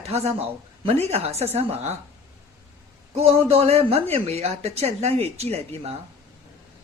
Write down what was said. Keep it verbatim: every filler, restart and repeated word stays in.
ထားစမ်းပါဦးမနေ့ကဟာဆက်စမ်းပါ။ကိုအောင်တော်လဲမမြင့်မေအားတစ်ချက်လှမ်း၍ကြည့်လိုက်ပြီးမှ။